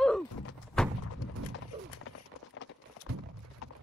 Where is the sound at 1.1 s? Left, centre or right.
Left.